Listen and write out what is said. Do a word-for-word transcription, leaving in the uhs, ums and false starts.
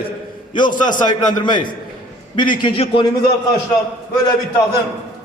Yoksa sahiplendirmeyiz. Bir ikinci konumuz arkadaşlar, böyle bir takım.